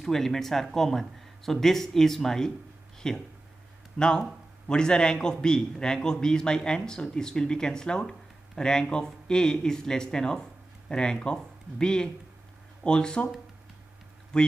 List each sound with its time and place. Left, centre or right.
0.0 s a man's voice: centre
14.3 s a man's voice: centre